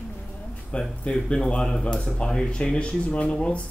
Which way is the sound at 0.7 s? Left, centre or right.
Centre.